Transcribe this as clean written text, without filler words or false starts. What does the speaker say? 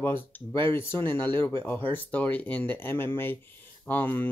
About very soon and a little bit of her story in the MMA.